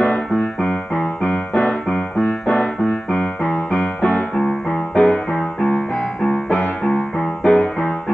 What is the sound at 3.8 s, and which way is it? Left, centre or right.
Music, left.